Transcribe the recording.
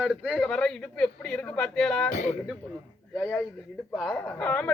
அடுத்து வர இடுப்பு எப்படி இருக்கு பாத்தேளா? இடுப்பு. ஏயா, இது இடுப்பா? ஆமா.